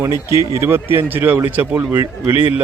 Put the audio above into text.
മണിക്ക് 25 രൂപ വിളിച്ചപ്പോൾ വിളിയില്ല.